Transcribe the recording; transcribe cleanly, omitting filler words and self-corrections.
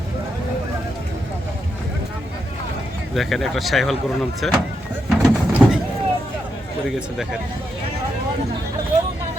দেখেন একটা সাইহল গরু নামছে, পড়ে গেছে দেখেন।